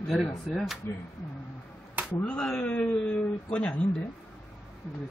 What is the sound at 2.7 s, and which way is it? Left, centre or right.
Speech, left.